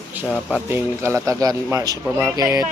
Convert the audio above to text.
Sa parting Calatagan Mart Supermarket.